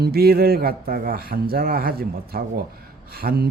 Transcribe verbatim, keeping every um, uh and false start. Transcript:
한비를 갖다가 한자라 하지 못하고 한.